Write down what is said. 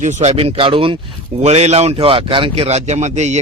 Soybean काढून वळे लावून ठेवा, कारण की राज्यामध्ये.